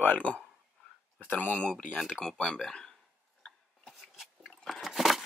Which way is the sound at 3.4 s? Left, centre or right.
Centre.